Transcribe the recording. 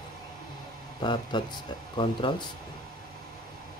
Tap touch controls.